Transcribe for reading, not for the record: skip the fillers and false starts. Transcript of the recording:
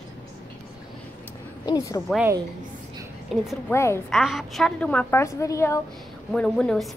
And into the waves. And into the waves. I tried to do my first video when it was